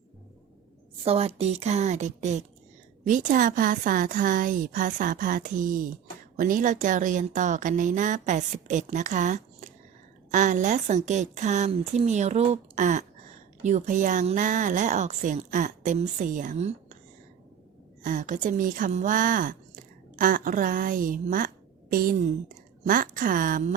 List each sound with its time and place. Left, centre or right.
1.0 s a woman's voice: right
18.0 s a woman's voice: right